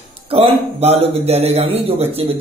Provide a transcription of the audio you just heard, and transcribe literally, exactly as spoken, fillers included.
कौन? बालो विद्यालयगामी, जो बच्चे।